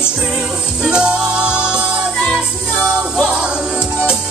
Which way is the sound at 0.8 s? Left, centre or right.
Centre.